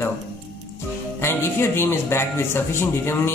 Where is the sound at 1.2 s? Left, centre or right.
Left.